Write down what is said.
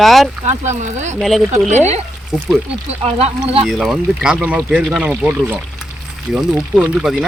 Cornflour மாவு, மிளகுத்தூள், உப்பு, உப்பு, அவ்வளோதான். மூணு தான். இதில் வந்து கார்ன்ஃப்ளவர் மாவு பேருக்கு தான் நம்ம போட்டிருக்கோம். இது வந்து உப்பு வந்து பார்த்தீங்கன்னா.